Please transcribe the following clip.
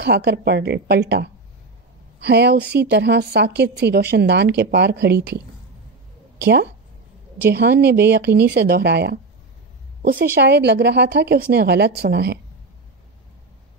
खाकर पलटा। हया उसी तरह साकित सी रोशनदान के पार खड़ी थी। क्या? जेहान ने बेयकीनी से दोहराया। उसे शायद लग रहा था कि उसने गलत सुना है।